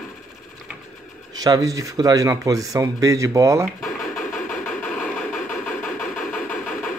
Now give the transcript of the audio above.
Chave de dificuldade na posição B de bola.